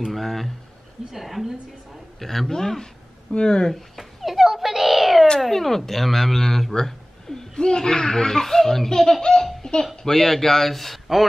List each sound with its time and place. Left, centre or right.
0.1 s speech: centre
2.1 s speech: centre
3.7 s cat: centre
5.4 s speech: centre
9.6 s a sound: centre
10.0 s speech: centre